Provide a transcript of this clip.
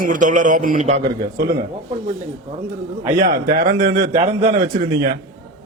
கொடுத்த உள்ளார ஓபன் பண்ணி பாக்குறதுக்கு சொல்லுங்க. ஓப்பன் பண்ணலைங்க, திறந்திருந்தது. ஐயா, திறந்து தானே வச்சிருந்தீங்க.